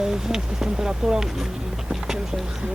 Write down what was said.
W związku z temperaturą i tym, że jest.